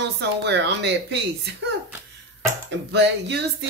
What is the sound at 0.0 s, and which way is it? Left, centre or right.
Female singing, right.